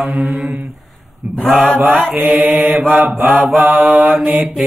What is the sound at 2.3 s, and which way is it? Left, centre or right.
Mantra, right.